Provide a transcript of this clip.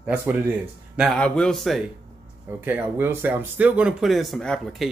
That's what it is. Now, I will say, okay, I will say I'm still going to put in some applications.